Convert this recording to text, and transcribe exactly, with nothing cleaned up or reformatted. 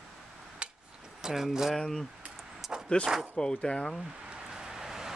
And then this will fold down.